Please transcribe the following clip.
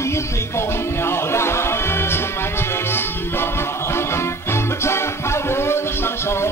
随风飘荡，充满着希望。张开我的双手。